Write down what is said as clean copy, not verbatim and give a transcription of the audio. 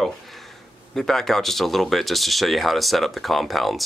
Let me back out just a little bit just to show you how to set up the compounds.